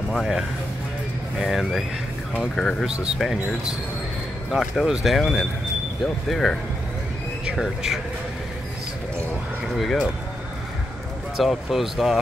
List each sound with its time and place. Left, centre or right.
0.1 s speech: centre
4.5 s speech: centre
7.4 s speech: centre
9.8 s speech: centre
11.3 s speech: centre